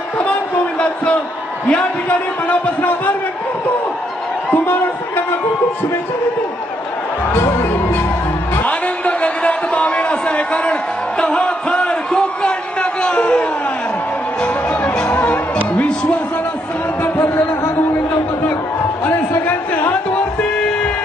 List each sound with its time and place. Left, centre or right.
1.6 s a man's voice: left
4.5 s speech: left
8.6 s a sound: left
15.1 s music: left
17.0 s a sound: left
19.0 s music: left
19.9 s music: left